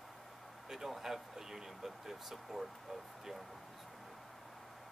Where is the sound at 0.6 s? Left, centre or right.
Centre.